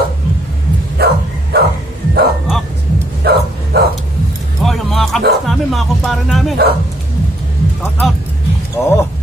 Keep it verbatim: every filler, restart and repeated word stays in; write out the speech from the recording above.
Oh. Oh, yung mga kabos namin, mga kumpare namin. Shout out. Oo.